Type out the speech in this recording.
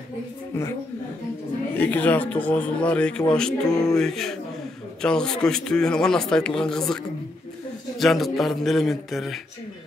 Мына эки жактуу козулар, эки баштуу, эки жалгыз көздүү жана Манаста айтылган кызык жандыктардын элементтери.